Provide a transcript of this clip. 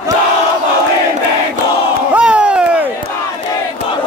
Jokowi bego. Hei.